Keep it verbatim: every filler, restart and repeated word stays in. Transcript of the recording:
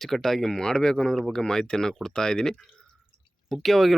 ಅಚ್ಚುಕಟ್ಟಾಗಿ ಮಾಡಬೇಕು ಅನ್ನೋದ್ರ ಬಗ್ಗೆ ಮಾಹಿತಿಯನ್ನು ಕೊಡ್ತಾ ಇದ್ದೀನಿ. ಮುಖ್ಯವಾಗಿ.